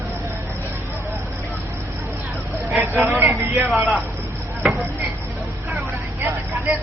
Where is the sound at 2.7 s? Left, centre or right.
Right.